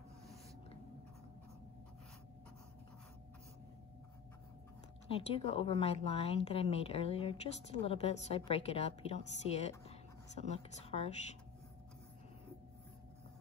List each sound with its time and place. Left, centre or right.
5.0 s a woman's voice: left